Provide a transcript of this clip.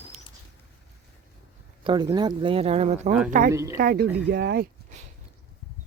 થોડીક નાખ દે રાણામાં તો હું ટાઈટ ટાઈટ ઉડી જાય.